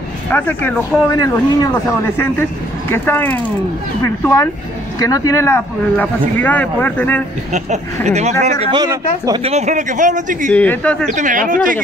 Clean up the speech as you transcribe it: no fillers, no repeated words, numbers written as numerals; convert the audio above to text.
Hace que los jóvenes, los niños, los adolescentes que están en virtual, que no tienen la facilidad de poder tener Este más floro que Pablo, este más floro que Pablo, chiqui. Sí. Entonces, este me ganó, chiqui.